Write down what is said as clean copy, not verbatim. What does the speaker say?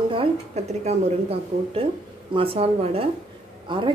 வெங்காய் கத்திரிக்காய் முருங்கைக்காய் கூட்டு, மசால் வடை, அரை.